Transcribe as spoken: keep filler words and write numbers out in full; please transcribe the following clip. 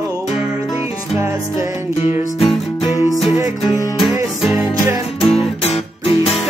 Over these past ten years, basically a cinch and please.